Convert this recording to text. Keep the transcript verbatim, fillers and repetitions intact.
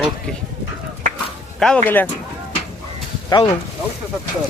Okay. काय भाव गेल्या? काय भाऊ? नऊशे सत्तर.